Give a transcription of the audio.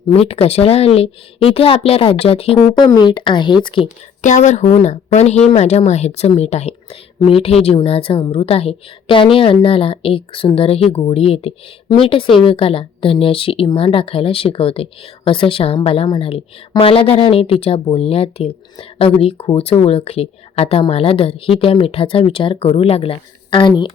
मीठ कशाला आणले? इथे आपल्या राज्यात ही खूप मीठ आहेच की. त्यावर हो ना, पण हे माझ्या माहेरचं मीठ आहे. मीठ हे जीवनाचं अमृत आहे. त्याने अन्नाला एक सुंदरही गोडी येते. मीठ सेवकाला धन्याची इमान राखायला शिकवते, असं श्यामबाला म्हणाले. मालाधराने तिच्या बोलण्यातील अगदी खोच ओळखली. आता मालाधर ही त्या मिठाचा विचार करू लागला आणि.